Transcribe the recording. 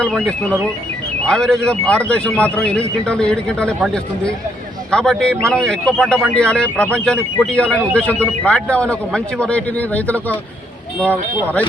పండిస్తున్నారు. యావరేజ్గా భారతదేశం మాత్రం 8 క్వింటాలు 7 క్వింటాలే పండిస్తుంది. కాబట్టి మనం ఎక్కువ పంట పండియాలి, ప్రపంచానికి పోటీ చేయాలనే ఉద్దేశంతో ప్లాటినం అనే ఒక మంచి వెరైటీని రైతులకు.